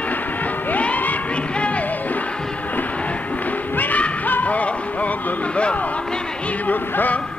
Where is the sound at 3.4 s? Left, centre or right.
Left.